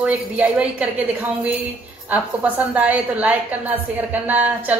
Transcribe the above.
एक DIY करके दिखाऊंगी। आपको पसंद आए तो लाइक करना, शेयर करना। चलो।